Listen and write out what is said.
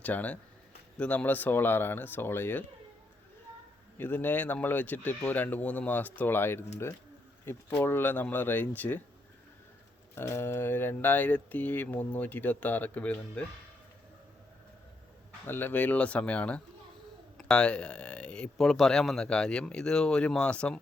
ആണ്. ഇത് നമ്മളെ സോളാറാണ്, സോളയർ. ഇതിനെ നമ്മൾ വെച്ചിട്ട് ഇപ്പോൾ 2-3 മാസത്തോളമായിട്ടുണ്ട്. ഇപ്പോൾ ഉള്ള നമ്മളെ റേഞ്ച് 2326 വരുന്നുണ്ട്. നല്ല വെയിലുള്ള സമയമാണ്. ഇപ്പോൾ പറയാൻ വന്ന കാര്യം, ഇത് ഒരു മാസം.